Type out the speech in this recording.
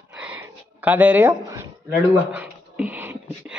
का दे रहे हो? लड़ुआ।